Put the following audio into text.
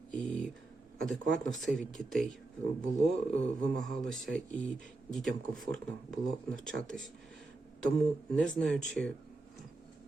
І адекватно все від дітей було, вимагалося, і дітям комфортно було навчатись. Тому, не знаючи.